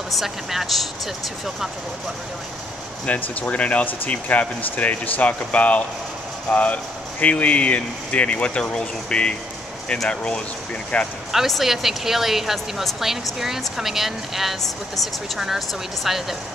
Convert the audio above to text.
The second match to feel comfortable with what we're doing. And then since we're going to announce the team captains today, just talk about Haley and Danny, what their roles will be in that role as being a captain. Obviously, I think Haley has the most playing experience coming in as with the 6 returners, so we decided that